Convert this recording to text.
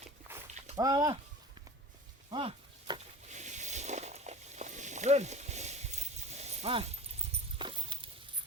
มา มา มา ขึ้น มา